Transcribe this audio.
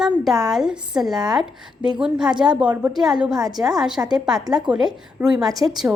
ডাল, স্যালাড, বেগুন ভাজা, বরবটি আলু ভাজা আর সাথে পাতলা করে রুই মাছের ঝোল।